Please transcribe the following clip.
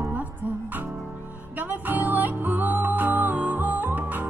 Left him. Got me feeling like ooh.